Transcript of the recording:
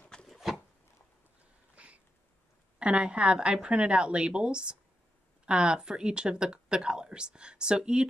And I printed out labels for each of the colors. So each